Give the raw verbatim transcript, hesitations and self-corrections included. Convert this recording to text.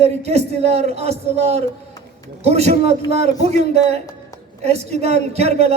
Kestiler, astılar, kurşunladılar. Bugün de eskiden Kerbela.